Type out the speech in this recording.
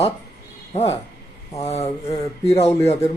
হ্যাঁ, পীর আউলিয়াদের।